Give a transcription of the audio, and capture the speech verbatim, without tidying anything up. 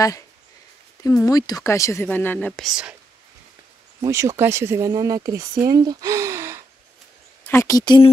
Tem muitos cachos de banana, pessoal. Muchos cachos de banana crescendo. Aqui tem.